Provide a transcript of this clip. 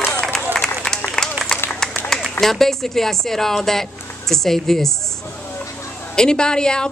Now, basically, I said all that to say this. Anybody out